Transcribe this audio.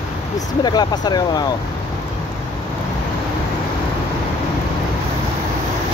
Em cima daquela passarela lá, ó.